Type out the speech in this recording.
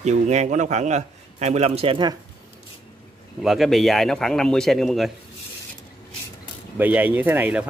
Chiều ngang của nó khoảng 25 cm ha. Và cái bề dài nó khoảng 50 cm nha mọi người. Bề dày như thế này là.